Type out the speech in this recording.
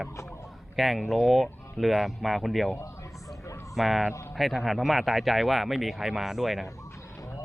แกล้งโล้เรือมาคนเดียว มาให้ทหารพม่าตายใจว่าไม่มีใครมาด้วยนะครับ